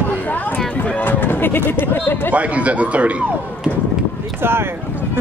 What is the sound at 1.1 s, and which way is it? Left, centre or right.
Speech, left.